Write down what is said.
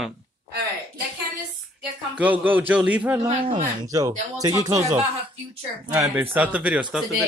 All right, let Candace get comfortable. Go, go, Joe. Leave her alone. Come on, come on. Joe, take your clothes off. Her future All right, babe. Stop the video. Stop the video.